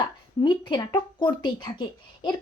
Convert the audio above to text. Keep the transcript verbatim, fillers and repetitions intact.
মিথ্যে নাটক করতেই থাকে। এর।